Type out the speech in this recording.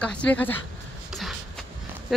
집에 가자. 자.